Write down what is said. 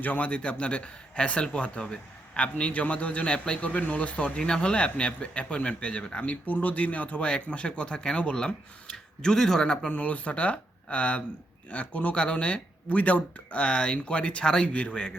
জমা দিতে আপনার হ্যাসেল পোহাতে হবে। আপনি জমা দেওয়ার জন্য অ্যাপ্লাই করবেন, নুলস্থা অরিজিনাল হলে আপনি অ্যাপয়েন্টমেন্ট পেয়ে যাবেন। আমি 15 দিন অথবা এক মাসের কথা কেন বললাম, যদি ধরেন আপনার নুলস্থাটা কোনো কারণে উইদাউট ইনকোয়ারি ছাড়াই বের হয়ে গেছে।